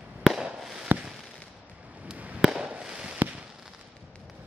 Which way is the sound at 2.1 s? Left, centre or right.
Right.